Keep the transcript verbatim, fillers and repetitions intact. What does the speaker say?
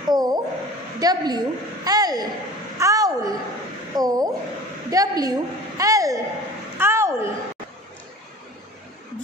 O W L, owl. O W L, owl.